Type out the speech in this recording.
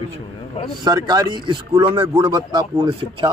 सरकारी स्कूलों में गुणवत्तापूर्ण शिक्षा।